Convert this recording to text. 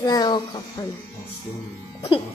Lan o kafanı. Aslanım.